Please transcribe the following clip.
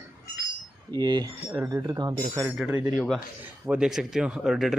ये रेडिएटर कहाँ पे रखा है, रेडिएटर इधर ही होगा, वो देख सकते हो रेडिएटर।